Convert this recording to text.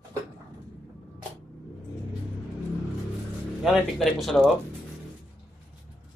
Yan, may pick na rin po sa loob.